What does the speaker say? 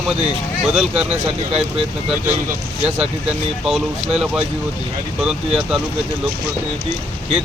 मध्ये बदल करण्यासाठी काही प्रयत्न करता येईल यासाठी त्यांनी पावलं उचलायला पाहिजे होती, परंतु या तालुक्याचे लोकप्रतिनिधी हे.